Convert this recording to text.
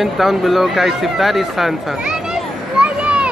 Down below, guys, if that is Santa.